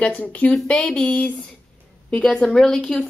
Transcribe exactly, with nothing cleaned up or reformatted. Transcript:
Got some cute babies. We got some really cute.